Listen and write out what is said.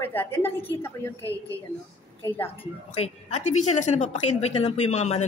That. And nakikita ko yun kay Lucky. Okay. Ate Vicia, last na po, paki-invite na lang po yung mga.